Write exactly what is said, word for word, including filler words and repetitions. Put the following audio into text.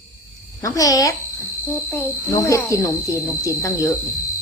น้องเพชร ไป น้องเพชรกินขนมจีนขนมจีนตั้งเยอะนี่